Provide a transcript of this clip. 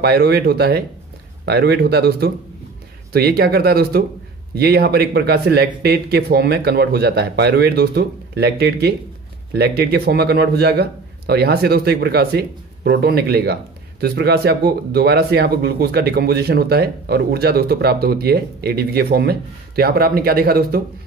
Pyruvate होता है, pyruvate होता है दोस्तों। तो ये क्या करता है दोस्तों, ये यहाँ पर एक प्रकार से लैक्टेट के फॉर्म में कन्वर्ट हो जाता है। पायरुवेट दोस्तों लैक्टेट के फॉर्म में कन्वर्ट हो जाएगा और यहाँ से दोस्तों एक प्रकार से प्रोटॉन निकलेगा। तो इस प्रकार से आपको दोबारा से यहाँ पर ग्लूकोज का डिकम्पोजिशन होता है और ऊर्जा दोस्तों प्राप्त होती है एटीपी के फॉर्म में। तो यहाँ पर आपने क्या देखा दोस्तों?